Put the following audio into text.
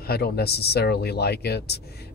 I don't necessarily like it.